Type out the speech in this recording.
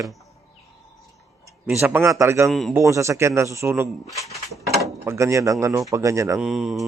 Minsan pa nga talagang buong sasakyan nasusunog pag ganyan ang ano, pag ganyan ang